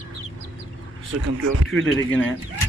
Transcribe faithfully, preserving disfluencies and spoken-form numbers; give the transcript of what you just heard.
Sıkıntı yok. Tüyleri yine.